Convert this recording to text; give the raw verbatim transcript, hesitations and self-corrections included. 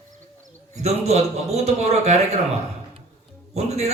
ಇದೊಂದು ಅದು ಅಭೂತಪೂರ್ವ ಕಾರ್ಯಕ್ರಮ. ಒಂದು ದಿನ.